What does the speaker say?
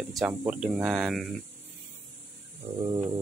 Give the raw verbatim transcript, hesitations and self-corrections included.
Dicampur dengan eh,